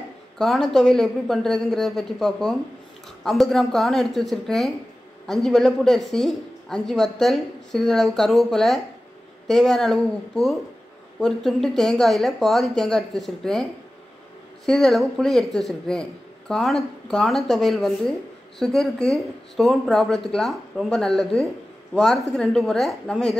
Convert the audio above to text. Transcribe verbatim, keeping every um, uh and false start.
காண துவையல் எப்படி பண்ணுறதுங்கிறத பற்றி பார்ப்போம். ஐம்பது கிராம் காணை எடுத்து வச்சுருக்கிறேன். அஞ்சு வெள்ளைப்பூடு அரிசி, அஞ்சு வத்தல், சிறிதளவு கருவேப்பிலை, தேவையான அளவு உப்பு, ஒரு துண்டு தேங்காயில் பாதி தேங்காய் எடுத்து வச்சுருக்கிறேன். சிறிதளவு புளி எடுத்து வச்சுருக்கிறேன். காண காண துவையல் வந்து சுகருக்கு, ஸ்டோன் ப்ராப்ளத்துக்கெலாம் ரொம்ப நல்லது. வாரத்துக்கு ரெண்டு முறை நம்ம இதை.